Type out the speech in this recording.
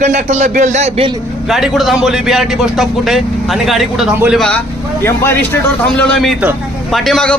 कंडक्टरला bell द्या, bell. गाडी कुठं थांबवली? BRT bus stop कुठे आणि गाडी कुठं थांबवली बघा. एम्पायर इस्टेटवर थांबलेलो आहे मी इथं पाठीमागं.